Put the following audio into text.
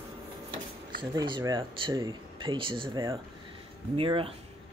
So these are our two pieces of our mirror.